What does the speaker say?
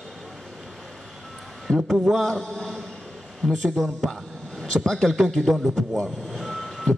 Le pouvoir ne se donne pas. Ce n'est pas quelqu'un qui donne le pouvoir. Le